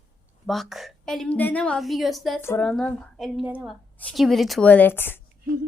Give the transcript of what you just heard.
Bak. Elimde ne var bir göstersin. Buranın Elimde ne var? Skibidi tuvalet.